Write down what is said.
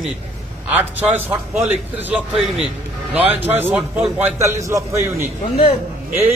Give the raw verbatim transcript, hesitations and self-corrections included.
আট ছয় শর্টফল একত্রিশ লক্ষ ইউনিট, নয় ছয় শর্টফল পঁয়তাল্লিশ লক্ষ ইউনিট। এই।